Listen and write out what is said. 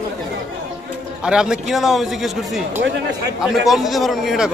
আরে আপনি কিনা দাম আমি জিজ্ঞেস করছি, আপনি কম দিতে পারবেন কি এটা?